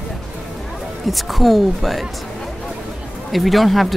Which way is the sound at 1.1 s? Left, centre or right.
Centre.